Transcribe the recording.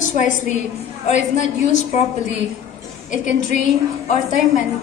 Wisely, or if not used properly, it can drain our time and